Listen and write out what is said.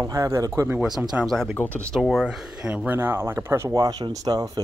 Don't have that equipment where sometimes I have to go to the store and rent out like a pressure washer and stuff.